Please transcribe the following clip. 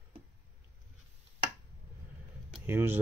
Use